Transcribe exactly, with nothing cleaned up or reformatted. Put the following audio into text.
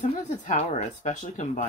Sometimes the Tower, especially combined.